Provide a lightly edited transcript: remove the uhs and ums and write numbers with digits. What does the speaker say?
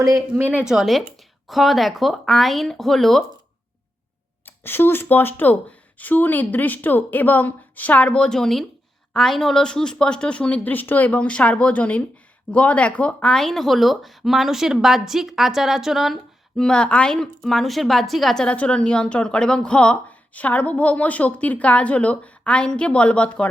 মেনে চলে। খ দেখো, আইন হলো সুস্পষ্ট, সুনির্দিষ্ট এবং সার্বজনীন। আইন হলো সুস্পষ্ট, সুনির্দিষ্ট এবং সার্বজনীন। গ দেখো, আইন হলো মানুষের বাহ্যিক আচার আচরণ, আইন মানুষের বাহ্যিক আচার আচরণ নিয়ন্ত্রণ করে। এবং ঘ, সার্বভৌম শক্তির কাজ হলো আইনকে বলবৎ করা।